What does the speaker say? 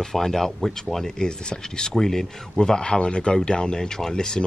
Find out which one it is that's actually squealing without having to go down there and try and listen.